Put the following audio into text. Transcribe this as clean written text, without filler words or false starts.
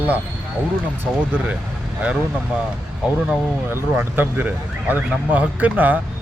ಅವರು ನಮ್ಮ ಸಹೋದರರೇ, ಯಾರು ನಮ್ಮ ಅವರು ನಾವು ಎಲ್ಲರೂ ಅಣ್ತಮ್ಮದಿರೇ. ಆದರೆ ನಮ್ಮ ಹಕ್ಕನ್ನು.